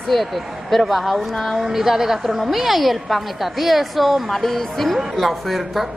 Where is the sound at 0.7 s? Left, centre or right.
Centre.